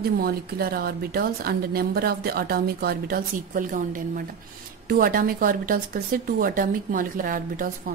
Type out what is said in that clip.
The molecular orbitals and number of the atomic orbitals ఈక్వల్గా ఉంటాయి అనమాట. Two atomic orbitals కలిసి two atomic molecular orbitals form.